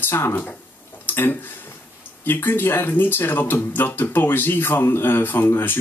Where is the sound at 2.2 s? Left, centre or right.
Left.